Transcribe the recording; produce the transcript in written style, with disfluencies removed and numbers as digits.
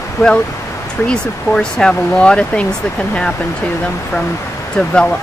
Well, trees, of course, have a lot of things that can happen to them, from development.